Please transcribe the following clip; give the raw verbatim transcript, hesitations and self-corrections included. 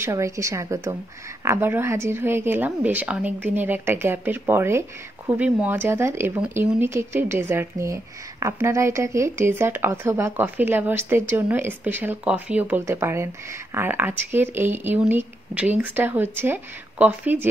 সবাইকে স্বাগতম। আবারও হাজির হয়ে গেলাম বেশ অনেক দিনের একটা গ্যাপের পরে খুবই মজাদার এবং ইউনিক একটি ডেজার্ট নিয়ে। আপনারা এটাকে ডেজার্ট অথবা কফি লাভার্সদের জন্য স্পেশাল কফিও বলতে পারেন। আর আজকের এই ইউনিক ড্রিঙ্কসটা হচ্ছে কফি।